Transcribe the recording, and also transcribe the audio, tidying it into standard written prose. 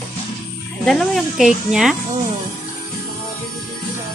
Dalawa yung cake niya? Oo.